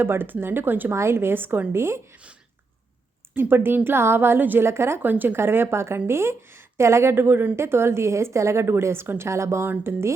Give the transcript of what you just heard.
పడుతుందండి, కొంచెం ఆయిల్ వేసుకోండి. ఇప్పుడు దీంట్లో ఆవాలు, జీలకర్ర, కొంచెం కరివేపాకండి. తెల్లగడ్డ కూడా ఉంటే తోలు తీసేసి తెల్లగడ్డ కూడా వేసుకోండి, చాలా బాగుంటుంది.